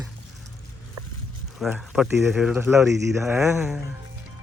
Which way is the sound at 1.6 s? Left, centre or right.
Centre.